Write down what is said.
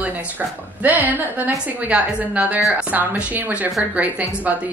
Really nice scrapbook. Then the next thing we got is another sound machine, which I've heard great things about the